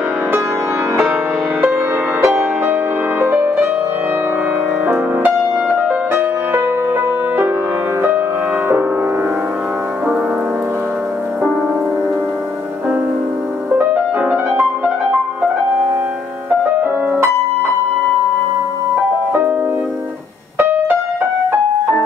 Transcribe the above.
(no speech)